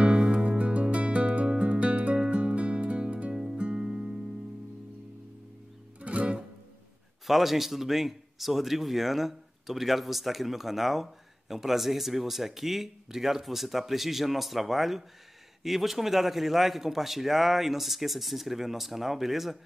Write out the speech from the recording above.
Fala, gente, tudo bem? Sou Rodrigo Vianna, muito obrigado por você estar aqui no meu canal. É um prazer receber você aqui. Obrigado por você estar prestigiando o nosso trabalho. E vou te convidar a dar aquele like, compartilhar e não se esqueça de se inscrever no nosso canal, beleza?